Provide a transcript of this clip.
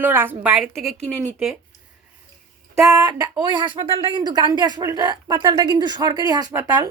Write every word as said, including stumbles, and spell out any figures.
বাইরের থেকে কিনে নিতে। তা ওই হাসপাতালটা কিন্তু, গান্ধী হাসপাতালটা হাসপাতালটা কিন্তু সরকারি হাসপাতাল।